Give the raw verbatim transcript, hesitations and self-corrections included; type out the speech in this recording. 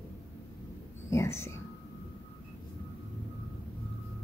Y así.